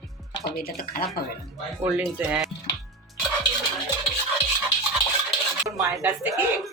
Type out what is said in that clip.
হবে, এটা তো খারাপ হবে না। কোল্ড ড্রিঙ্কস, হ্যাঁ। মায়ের কাছ থেকে।